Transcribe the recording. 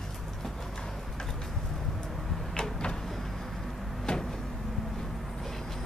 (no speech)